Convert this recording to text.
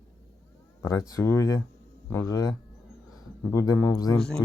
Працює вже. Будемо взимку.